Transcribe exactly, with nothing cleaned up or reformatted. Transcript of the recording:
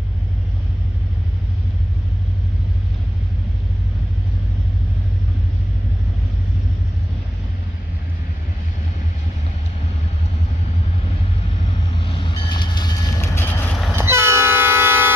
(no speech)